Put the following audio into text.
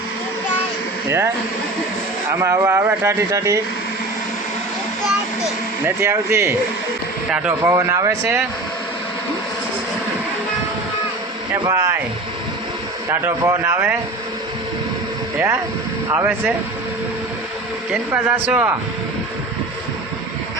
હે, આમાં હવા આવે ટાટી ટાટી? નથી આવતી. ટાઢો પવન આવે છે? એ ભાઈ, ટાઢો પવન આવે? હે, આવે છે? કેન પા જાશો?